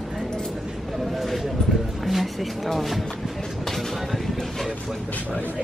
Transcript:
Ano sis to?